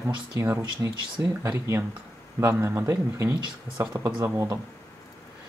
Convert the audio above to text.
Мужские наручные часы Ориент. Данная модель механическая с автоподзаводом.